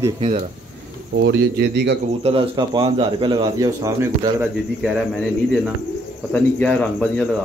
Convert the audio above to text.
देखें ज़रा। और ये जेदी का कबूतर है, उसका 5000 रुपया लगा दिया। और सामने गुड्डा करा जेदी कह रहा है मैंने नहीं देना, पता नहीं क्या रंगबाजियाँ लगा।